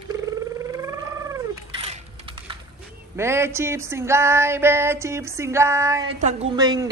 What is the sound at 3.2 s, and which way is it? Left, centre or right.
Speech, centre.